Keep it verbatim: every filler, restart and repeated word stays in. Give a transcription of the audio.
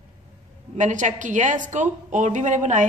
मैंने चेक किया है इसको और भी मैंने बनाए।